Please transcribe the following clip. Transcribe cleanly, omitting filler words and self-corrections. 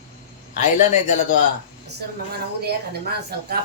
आईला नाही त्याला तो. सर ना म्हणा उद्या एखाद्या माणसाला.